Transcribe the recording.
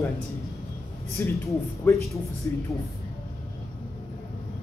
Nti si bituufu, kuba ekituufu si bituufu.